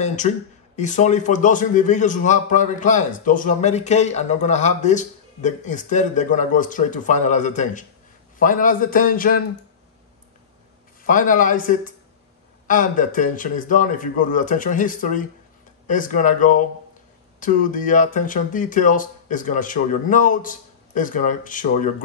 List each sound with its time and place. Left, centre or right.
0.0 s a man's voice: left
11.1 s a man's voice: left